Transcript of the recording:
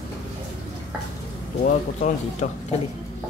Tua kua txob ntxiv rau thiaj li.